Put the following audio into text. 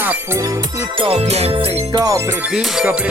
Rapu i to więcej. Dobry beat, dobry.